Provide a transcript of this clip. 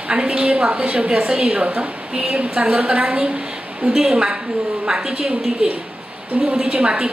आणि तिने एक वाक्य शेवटी असं लिहिलं होतं की चांदोरकरांनी मातीची उदी केली, तुम्ही उदीची माती.